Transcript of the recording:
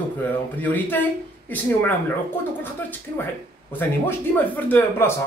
En priorité يسنيو معاهم العقود، وكل خطره تسكن واحد، وثاني موش ديما في فرد بلاصة.